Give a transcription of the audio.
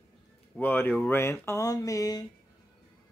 What you rain on me.